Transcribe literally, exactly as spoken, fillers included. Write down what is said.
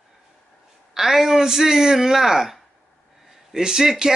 I ain't gonna sit here and lie. This shit.